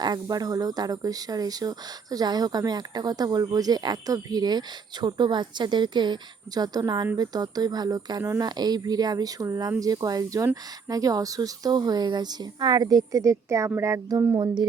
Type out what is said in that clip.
একবার হলেও তারকেশ্বর এসো। তো যাই হোক, আমি একটা কথা বলবো যে এত ভিড়ে ছোট বাচ্চাদেরকে যত না আনবে ততই ভালো, কেননা এই ভিড়ে আমি শুনলাম যে কয়েকজন নাকি অসুস্থও হয়ে গেছে। আর দেখতে দেখতে আমরা একদম মন্দির।